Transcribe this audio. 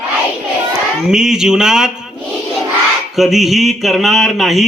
मी जीवनात कधीही करणार नाही.